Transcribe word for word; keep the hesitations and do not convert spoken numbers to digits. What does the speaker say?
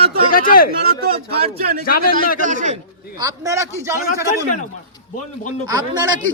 ঠিক আছে? আপনারা তো গার্জিয়ান, যাবেন না এখান থেকে। আপনারা কি জানেন সেটা বলুন। আপনারা কি?